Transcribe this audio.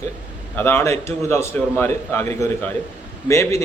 അതാണ് ഏറ്റവും കൂടുതൽ ഹൗസ് ഡ്രൈവർമാർ ആഗ്രഹിക്കുന്ന ഒരു കാര്യം. May be.